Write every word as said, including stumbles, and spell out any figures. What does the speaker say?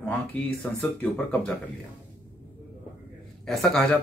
वहां की संसद के ऊपर कब्जा कर लिया। ऐसा कहा जाता।